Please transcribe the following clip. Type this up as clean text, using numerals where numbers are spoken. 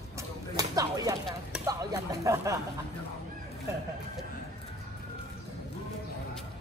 Tội danh nè, tội danh.